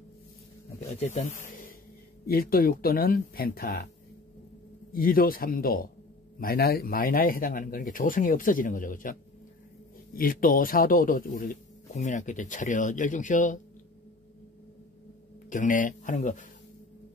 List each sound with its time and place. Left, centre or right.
1.1 s speech: left
4.9 s speech: left
10.1 s speech: left
15.5 s speech: left